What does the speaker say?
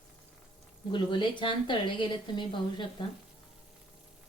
गुलगुले छान तळले गेले, तुम्ही पाहू शकता.